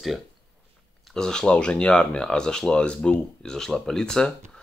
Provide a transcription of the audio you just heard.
Зашла уже не армия, а зашла СБУ и зашла полиция.